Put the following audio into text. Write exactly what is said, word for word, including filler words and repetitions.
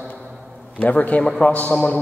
Never came across someone who